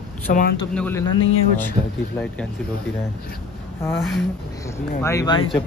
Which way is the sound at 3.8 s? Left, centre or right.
Centre.